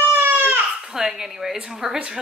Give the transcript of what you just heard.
It's playing anyways, and we're